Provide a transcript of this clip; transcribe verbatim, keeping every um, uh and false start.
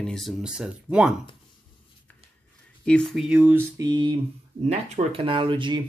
Organisms as one. If we use the network analogy,